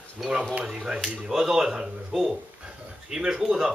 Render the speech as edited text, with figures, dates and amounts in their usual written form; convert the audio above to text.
Mora po që i ka qiti, o dojë, tha, me shku. S'ki me shku, tha.